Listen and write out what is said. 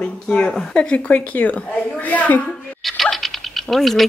Cute. Actually quite cute. Oh, he's making.